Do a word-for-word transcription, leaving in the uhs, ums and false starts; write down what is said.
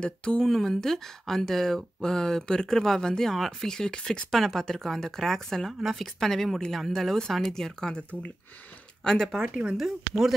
அந்த தூண் வந்து அந்த இப்போ இருக்கிறவா வந்து ஃபிக்ஸ் பண்ண பார்த்துருக்கா அந்த கிராக்ஸ் எல்லாம். ஆனால் ஃபிக்ஸ் பண்ணவே முடியல, அந்த அளவு சாநித்தியம் இருக்கும் அந்த தூணில். அந்த பாட்டி வந்து மோர்.